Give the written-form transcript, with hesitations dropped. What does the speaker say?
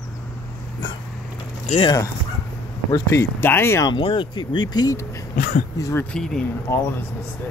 Yeah. Where's Pete? Damn, where is Pete? Repeat? He's repeating all of his mistakes.